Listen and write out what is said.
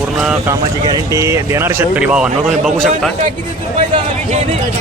पूर्ण कामाची गॅरंटी देणार शेतकरी भावांनो, तुम्ही बघू शकता.